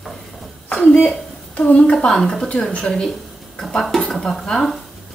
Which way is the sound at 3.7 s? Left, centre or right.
Centre.